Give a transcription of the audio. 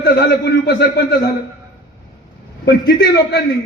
झालं, कोणी उपसरपंच झालं, पण किती लोकांनी.